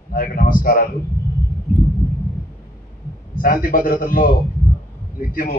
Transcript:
నా యొక్క నమస్కారాలు. శాంతి భద్రతల్లో నిత్యము.